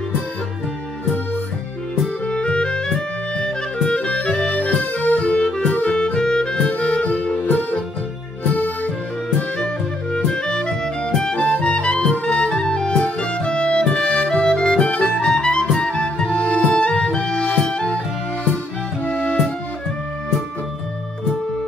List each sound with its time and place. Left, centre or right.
2.2 s music: centre
6.1 s music: centre
7.3 s music: left
10.1 s music: centre
19.0 s music: left